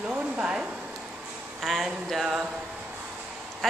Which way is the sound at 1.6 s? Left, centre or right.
Centre.